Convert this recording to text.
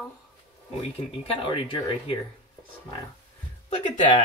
Well, you kind of already drew it right here. Smile. Look at that.